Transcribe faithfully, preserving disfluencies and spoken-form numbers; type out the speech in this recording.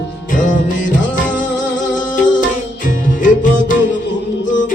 যাবে না। এ পাগল মন তো।